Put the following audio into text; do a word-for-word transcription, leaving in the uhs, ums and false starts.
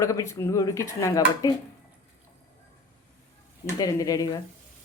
ఉడకపించుకు ఉడికించుకున్నాం కాబట్టి. అంతేనండి, రెడీగా.